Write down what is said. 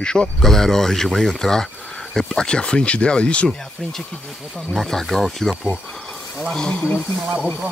Fechou? Galera, ó, a gente vai entrar. É aqui à frente dela, é isso? É à frente aqui, Boto. O matagal aqui da porra. Olha lá, em cima lá, Boto.